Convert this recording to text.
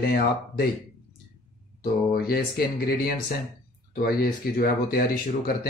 लें आप दही। तो ये इसके इंग्रेडिएंट्स हैं। तो आइए इसकी जो है वो तैयारी शुरू करते हैं।